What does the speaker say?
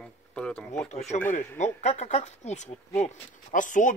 По этому, по вкусу. Вот о чем и речь. Ну, как вкус, вот, ну, особенный.